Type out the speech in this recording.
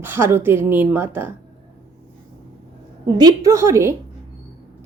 ভারতের নির্মাতা। দ্বীপ্রহরে।